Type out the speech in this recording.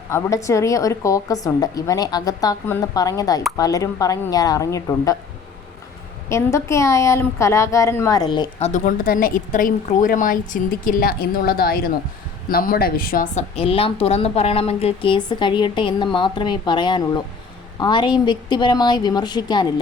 അവിടെ ചെറിയ ഒരു കോക്കസുണ്ട്. ഇവനെ അകത്താക്കുമെന്ന് പറഞ്ഞതായി പലരും പറഞ്ഞ് ഞാൻ അറിഞ്ഞിട്ടുണ്ട്. എന്തൊക്കെയായാലും കലാകാരന്മാരല്ലേ. അതുകൊണ്ട് തന്നെ ഇത്രയും ക്രൂരമായി ചിന്തിക്കില്ല എന്നുള്ളതായിരുന്നു നമ്മുടെ വിശ്വാസം. എല്ലാം തുറന്നു പറയണമെങ്കിൽ കേസ് കഴിയട്ടെ എന്ന് മാത്രമേ പറയാനുള്ളൂ. ആരെയും വ്യക്തിപരമായി വിമർശിക്കാനില്ല.